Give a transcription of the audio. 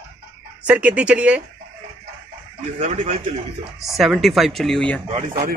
Sir कितनी चली है? ये 75 चली हुई सर। 75 चली हुई है। गाड़ी सारी।